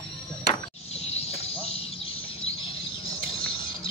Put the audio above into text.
(no speech)